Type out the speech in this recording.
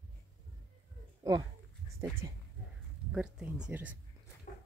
О, кстати, гортензия.